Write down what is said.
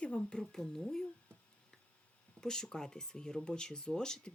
Я вам пропоную пошукати свої робочі зошити.